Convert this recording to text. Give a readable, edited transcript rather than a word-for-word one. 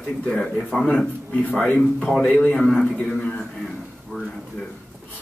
I think that if I'm going to be fighting Paul Daley, I'm going to have to get in there and we're going to have to